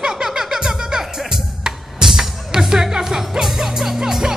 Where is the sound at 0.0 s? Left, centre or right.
Centre.